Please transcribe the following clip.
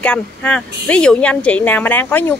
Cành ha. Ví dụ như anh chị nào mà đang có nhu